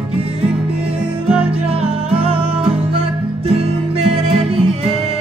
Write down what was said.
की वजह वक्त मेरे लिए।